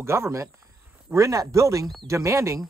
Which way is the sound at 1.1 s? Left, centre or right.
Right.